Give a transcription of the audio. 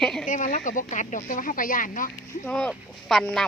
แต่ว่าเราก็บ่กัดดอกแต่ว่าเฮาก็ย้านเนาะ แล้วฟันน